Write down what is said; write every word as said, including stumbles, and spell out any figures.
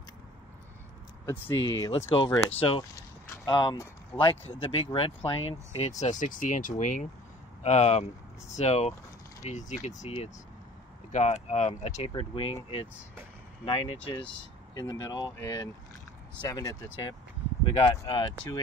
Let's see, let's go over it. So, um, like the big red plane, it's a sixty inch wing. Um, so as you can see, it's got um, a tapered wing. It's nine inches in the middle and seven at the tip. We got uh, two